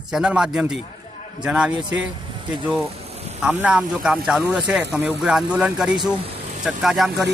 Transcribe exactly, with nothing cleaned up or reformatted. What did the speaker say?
Channel માધ્યમથી જણાવીએ છીએ કે જો આમના આમ જો કામ ચાલુ રહેશે તો અમે ઉગ્ર આંદોલન કરીશું, ચક્કાજામ કરીશું.